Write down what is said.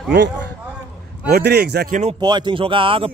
Não... Rodrigues, aqui não pode, tem que jogar água.